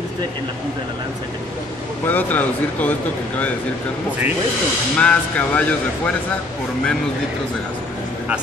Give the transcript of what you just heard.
En la punta de la lanza en México. ¿Puedo traducir todo esto que acaba de decir Carlos? Por supuesto. Más caballos de fuerza por menos litros de gasolina.